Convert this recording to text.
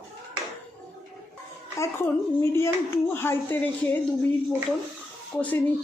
এখন medium to হাইতে রেখে 2 মিনিট মতন কষে নিচ্ছি।